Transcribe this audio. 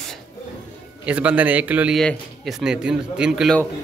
इस बंदे ने 1 किलो लिए, इसने 3 किलो।